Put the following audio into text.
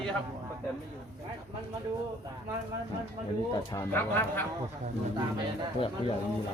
วันนี้ตาชาญบอกว่า มีผู้หลักผู้ใหญ่มีหลาย